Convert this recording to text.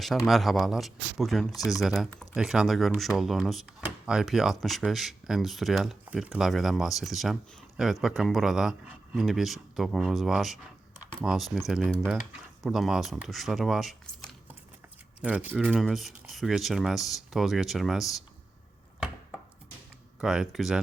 Arkadaşlar merhabalar. Bugün sizlere ekranda görmüş olduğunuz IP65 endüstriyel bir klavyeden bahsedeceğim. Evet, bakın burada mini bir topumuz var. Mouse niteliğinde. Burada mouse'un tuşları var. Evet, ürünümüz su geçirmez, toz geçirmez. Gayet güzel.